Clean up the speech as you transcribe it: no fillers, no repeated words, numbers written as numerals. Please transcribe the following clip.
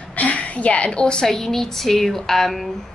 Yeah, and also you need to